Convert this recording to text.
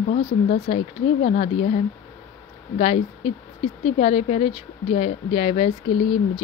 बहुत सुंदर सा एक ट्री बना दिया है। गाइस, इतने प्यारे प्यारे DIYs के लिए मुझे।